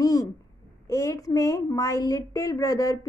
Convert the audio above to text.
Me. Eighth में my little brother.